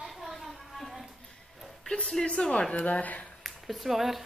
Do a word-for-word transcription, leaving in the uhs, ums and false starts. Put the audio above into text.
Plutselig så var dere der. Plutselig var vi her.